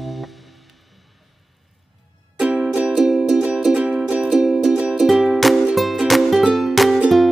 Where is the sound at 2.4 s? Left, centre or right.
Centre.